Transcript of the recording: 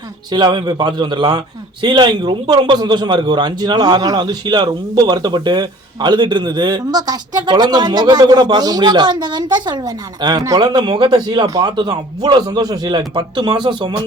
ஷீலாவையும் போய் பார்த்துட்டு வந்துடலாம். ஷீலா இங்க ரொம்ப ரொம்ப சந்தோஷமா இருக்கு. ஒரு 5 நாள் 6 நாள் வந்து ஷீலா ரொம்ப வருத்தப்பட்டு அழுதுட்டு இருந்தது. ரொம்ப கஷ்டப்பட்டு குழந்தை முகத்தை கூட பார்க்க முடியல. குழந்தைன்னு தான் சொல்வேன் நான். குழந்தை முகத்தை ஷீலா பார்த்ததும் அவ்வளவு சந்தோஷம். ஷீலா 10 மாசம் சுமந்து.